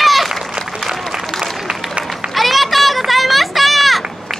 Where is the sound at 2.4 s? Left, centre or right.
Centre.